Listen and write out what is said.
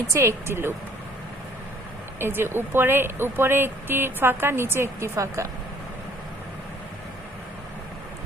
নিচে একটি লুপ। এই যে উপরে উপরে একটি ফাঁকা, নিচে একটি ফাঁকা।